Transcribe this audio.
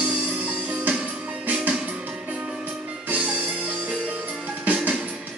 (no speech)